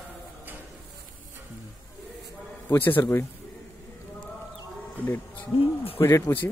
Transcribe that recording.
पूछिए सर, कोई डेट पूछिए।